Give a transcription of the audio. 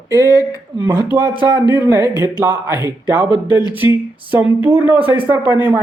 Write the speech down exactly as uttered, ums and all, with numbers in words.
एक महत्त्वाचा निर्णय घेतला आहे. त्याबद्दलची संपूर्ण व सविस्तरपणे.